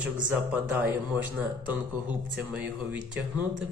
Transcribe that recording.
Западає, можна тонкогубцями його відтягнути.